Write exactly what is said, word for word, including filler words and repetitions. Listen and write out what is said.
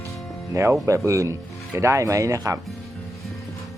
แล้วแบบอื่นจะได้ไหมนะครับ